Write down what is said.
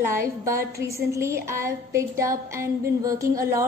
Life, but recently I've picked up and been working a lot.